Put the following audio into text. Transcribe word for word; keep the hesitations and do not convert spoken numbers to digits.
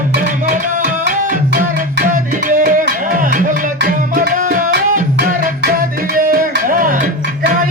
கமலா சரஸ்வதியே, நல்ல கமலா சரஸ்வதியே.